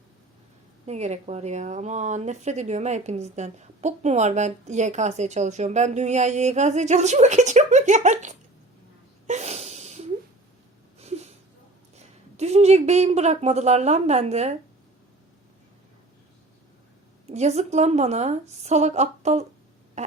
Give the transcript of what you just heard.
Ne gerek var ya? Ama nefret ediyorum ha hepinizden. Bok mu var, ben YKS çalışıyorum. Ben dünyaya YKS çalışmak için mi geldim? Düşünecek beyin bırakmadılar lan bende. Yazık lan bana. Salak aptal.